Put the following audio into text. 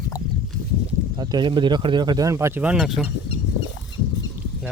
અત્યારે બધી રખડતી રખડતી આવે ને પાછી વાર નાખશું. એટલે.